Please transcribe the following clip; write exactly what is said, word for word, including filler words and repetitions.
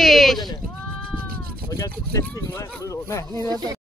Bagi aku testing dulu eh, dulu. Nah, ni.